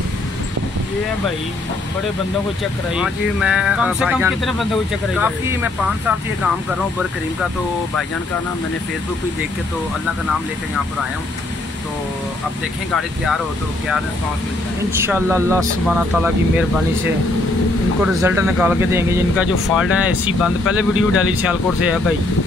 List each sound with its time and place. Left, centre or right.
2.9 s speech: centre
12.9 s speech: centre
15.0 s speech: centre
18.0 s speech: centre